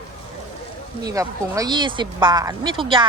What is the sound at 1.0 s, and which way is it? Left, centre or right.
Speech, centre.